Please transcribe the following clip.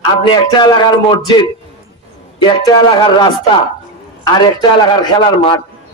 আপনি একটা এলাকার মসজিদ, একটা এলাকার রাস্তা আর একটা এলাকার খেলার মাঠ।